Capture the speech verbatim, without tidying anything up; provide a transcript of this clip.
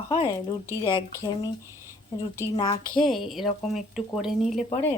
হয়, রুটির একঘেয়েমি রুটি না খেয়ে এরকম একটু করে নিলে পরে।